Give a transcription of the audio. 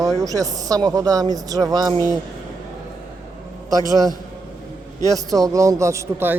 Już jest z samochodami, z drzewami. Także jest co oglądać tutaj.